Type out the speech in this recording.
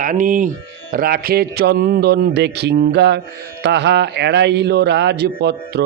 রানী রাখে চন্দন দেখিঙ্গা, তাহা এড়াইল রাজপত্র।